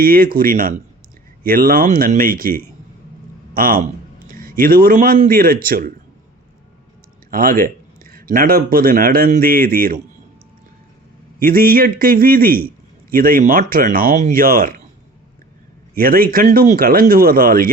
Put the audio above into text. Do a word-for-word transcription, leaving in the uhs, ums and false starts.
கூறினான், எல்லாம் நன்மைக்கு. ஆம், இது ஒரு மந்திரச் சொல். ஆக நடப்பது நடந்தே தீரும். இது இயற்கை விதி. இதை மாற்ற நாம் யார்? எதை கண்டும் கலங்குவதால்.